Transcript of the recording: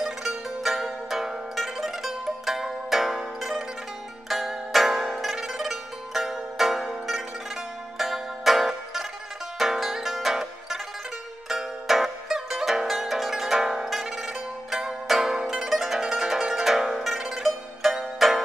(no speech)